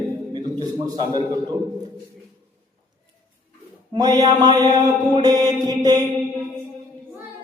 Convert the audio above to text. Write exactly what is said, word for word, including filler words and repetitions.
मी तुमच्यासमोर सादर करतो. मया माय पुढे थिटे.